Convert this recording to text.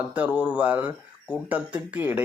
பக்தர் ஒருவர் கூட்டத்துக்கு.